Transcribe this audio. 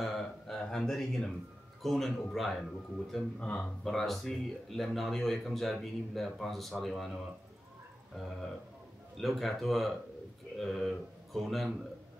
هاندەری هینم کۆنن ئۆبرایەن، وەکو وتم. بەڕاستی لە مناڵیەوە یەکەم جار بینیم لە 15 ساڵیوانەوە، لەو کاتەوە کۆنن.